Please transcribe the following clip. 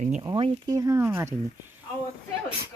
Ой, які гарні. А оце ось.